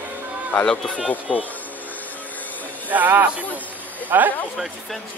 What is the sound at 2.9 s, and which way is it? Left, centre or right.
Speech, right.